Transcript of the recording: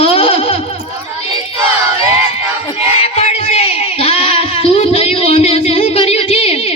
પડશે. કા શું થયું? અમે શું કર્યું છે?